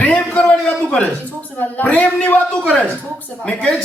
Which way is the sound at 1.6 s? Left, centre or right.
Left.